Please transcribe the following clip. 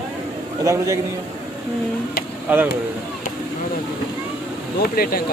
आधा किलो चाहिए? आधा किलो। दो प्लेटां।